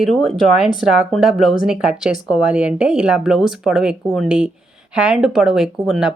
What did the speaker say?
మీరు జాయింట్స్ రాకుండా బ్లౌజ్ని కట్ చేసుకోవాలి అంటే ఇలా బ్లౌజ్ పొడవు ఎక్కువ ఉండి హ్యాండ్ పొడవు ఎక్కువ ఉన్న.